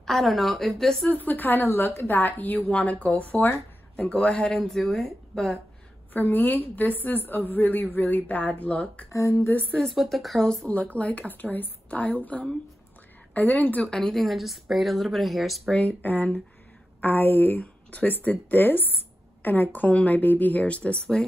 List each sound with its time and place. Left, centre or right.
0.0 s a woman's voice: centre
1.1 s a woman's voice: left
2.7 s a woman's voice: left
3.9 s speech: left
4.6 s a woman's voice: centre
6.1 s a woman's voice: left
9.1 s speech: left
9.8 s a woman's voice: centre
10.7 s a woman's voice: left
13.3 s a woman's voice: left
13.8 s a woman's voice: centre
15.7 s speech: centre
16.0 s a woman's voice: left; by 21.3 s centre